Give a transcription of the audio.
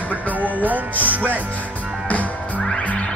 But no, I won't sweat.